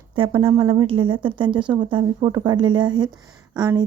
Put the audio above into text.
त्या पण आम्हाला भेटलेल्या, तर त्यांच्यासोबत आम्ही फोटो काढलेले आहेत. आणि.